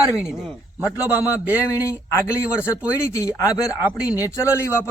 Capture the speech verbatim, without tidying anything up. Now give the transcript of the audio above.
વીણી થઈ. મતલબ આમાં બે વીણી આગલી વર્ષે તોડી હતી, આ ફેર આપણી નેચરલી વાપર.